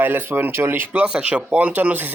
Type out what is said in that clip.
Mileage পাবেন 40 plus, 155 CC.